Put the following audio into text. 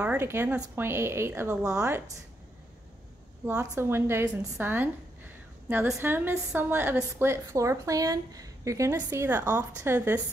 Again, that's 0.88 of a lot. Lots of windows and sun. Now this home is somewhat of a split floor plan. You're going to see that off to this